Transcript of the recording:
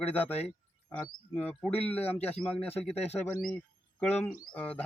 जात आहे. पुढील आमची अशी मागणी असेल की त्या साहेबांनी कळंब.